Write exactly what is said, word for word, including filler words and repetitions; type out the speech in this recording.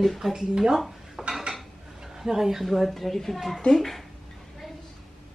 اللي بقات ليا اللي غياخذوها الدراري في ال goûter.